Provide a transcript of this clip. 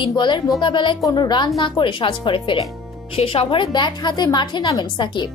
3 বলের মোকাবেলায় কোনো রান না করে সাজঘরে ফেরেন। শেষ ওভারে ব্যাট হাতে মাঠে নামেন সাকিব।